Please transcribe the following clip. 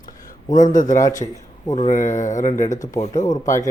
உலர்ந்த திராட்சை ஒரு 2 எடுத்து போட்டு ஒரு பாக்கெட்.